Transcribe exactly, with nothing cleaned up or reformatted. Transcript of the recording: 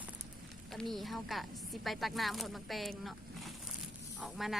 ตอนนี้เฮากะสิไปตักน้ำหดมักแตงเนาะ ออกมานะ